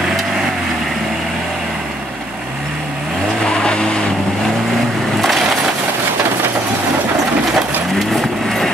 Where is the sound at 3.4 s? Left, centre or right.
Centre.